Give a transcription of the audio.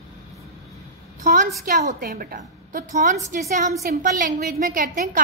Thorns क्या होते हैं बेटा? तो थॉर्न्स जिसे हम सिंपल लैंग्वेज में कहते हैं।